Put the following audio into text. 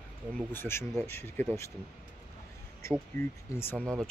19 yaşımda şirket açtım. Çok büyük insanlarla.